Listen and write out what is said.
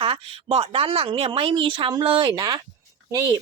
เบาะด้านหลังเนี่ยไม่มีช้ำเลยนะ นี่